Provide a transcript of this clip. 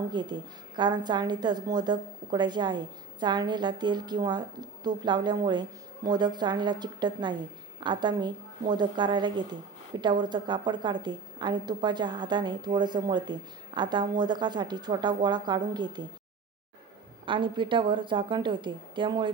घेते, कारण चाळणीतच मोदक उकडायचे आहे. चाळणीला तेल किंवा तूप लावल्यामुळे मोदक चाळणीला चिकटत नाही. आता मी मोदक करायला घेते. पिठावरचं कापड काढते आणि तुपाच्या हाताने थोडंसं मळते. आता मोदकासाठी छोटा गोळा काढून घेते आणि पिठावर झाकण ठेवते. त्यामुळे.